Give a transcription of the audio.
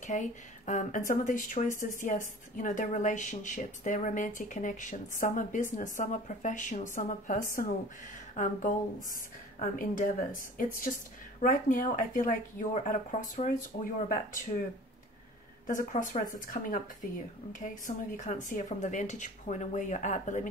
Okay, and some of these choices, yes, you know, they're relationships, they're romantic connections, some are business, some are professional, some are personal goals, endeavors. It's just right now, I feel like you're at a crossroads, or you're about to, there's a crossroads that's coming up for you, okay? Some of you can't see it from the vantage point of where you're at, but let me